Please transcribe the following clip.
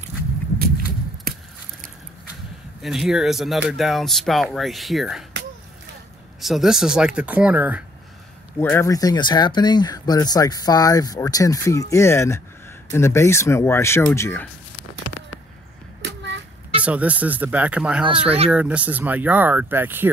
And here is another downspout right here. So this is like the corner where everything is happening, but it's like 5 or 10 feet in the basement where I showed you. So this is the back of my house right here, and this is my yard back here.